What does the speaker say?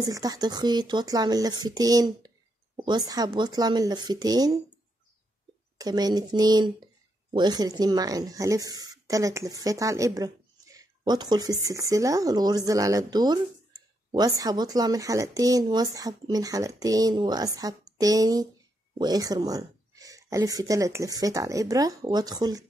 انزل تحت الخيط واطلع من لفتين واسحب واطلع من لفتين كمان اتنين، واخر اتنين معانا. هلف 3 لفات على الإبرة وادخل في السلسلة الغرزة اللي على الدور واسحب واطلع من حلقتين واسحب من حلقتين واسحب تاني، واخر مرة الف 3 لفات على الإبرة وادخل.